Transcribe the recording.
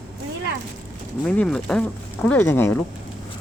อันนี้ล่ะ ไม่นิ่มเลย เอ้ยเขาเรียกยังไงลูก